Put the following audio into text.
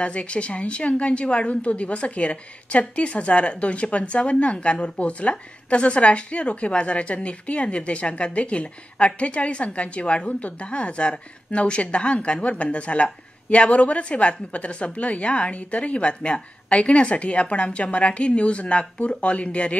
आज 186 अंकांची वाढ होऊन तो दिवसअखेर 36,255 अंकांवर पोहोचला. तसंच राष्ट्रीय रोखे बाजाराच्या निफ्टी या निर्देशांकात देखील 48 अंकांची वाढ होऊन तो 10,910 अंकांवर बंद झाला. याबरोबरच हे बातमीपत्र संपलं. या आणि इतरही बातम्या ऐकण्यासाठी आपण आमच्या Marathi news Nagpur all India.